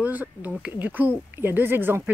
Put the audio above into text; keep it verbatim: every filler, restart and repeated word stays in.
Donc du coup, il y a deux exemplaires.